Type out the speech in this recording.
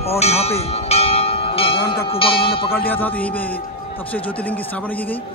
और यहाँ पे भगवान का कुबड़ उन्होंने पकड़ लिया था, तो यहीं पे तब से ज्योतिर्लिंग की स्थापना की गई।